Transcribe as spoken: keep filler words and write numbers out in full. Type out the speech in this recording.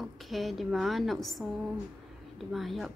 Okay ဒီမှာနောက်ဆုံးဒီမှာရောက်။